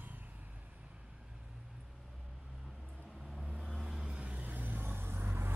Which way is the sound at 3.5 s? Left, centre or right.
Centre.